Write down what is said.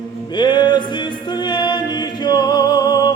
Без истления.